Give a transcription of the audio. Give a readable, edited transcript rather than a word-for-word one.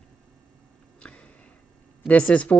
This is for